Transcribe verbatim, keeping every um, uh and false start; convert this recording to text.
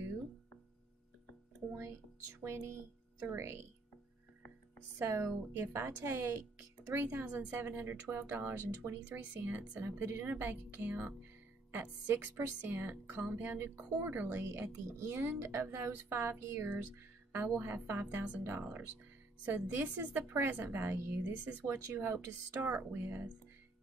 Point two three. So if I take three thousand seven hundred twelve dollars and twenty-three cents and I put it in a bank account at six percent compounded quarterly, at the end of those five years, I will have five thousand dollars. So this is the present value. This is what you hope to start with.